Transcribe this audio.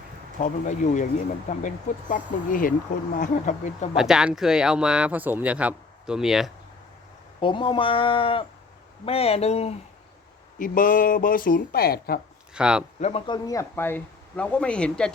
พอมันมาอยู่อย่างนี้มันทำเป็นฟุตฟัดบางทีเห็นคนมาก็ทำเป็นสะบัด อาจารย์เคยเอามาผสมยังครับ ตัวเมีย ผมเอามาแม่หนึ่งอีเบอร์ 08ครับ ครับ แล้วมันก็เงียบไป เราก็ไม่เห็นจะ